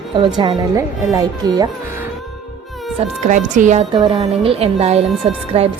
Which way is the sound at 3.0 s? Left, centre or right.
Right.